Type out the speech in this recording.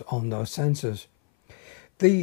on those sensors. The